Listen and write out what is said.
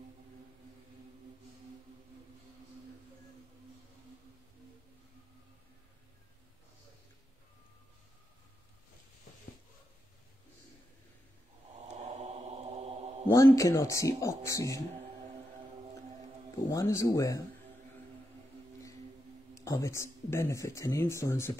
One cannot see oxygen, but one is aware of its benefit and influence.